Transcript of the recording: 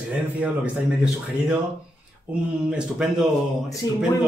Silencio, lo que está ahí medio sugerido. Un estupendo, Sí, muy estupendo.